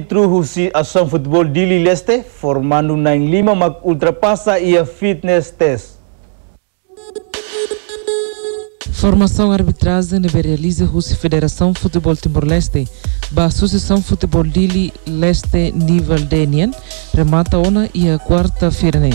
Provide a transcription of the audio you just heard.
Árbitru husi Asosiasaun Futeból Dili Leste, formandu na'in-lima mak ultrapasa iha fitness test. Formasaun arbitrajen ne'ebé realiza husi Federasaun Futeból Timor-Leste ba Asosiasaun Futeból Dili Leste nivel D nian remata ona iha kuarta-feira ne'e.